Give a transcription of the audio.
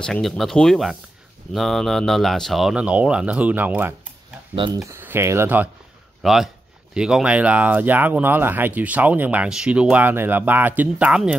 Xăng Nhật nó thúi các bạn, nên là sợ nó nổ là nó hư nòng các bạn, nên khè lên thôi. Rồi thì con này là giá của nó là 2,6 triệu nha bạn. Siluwa này là 398 nha.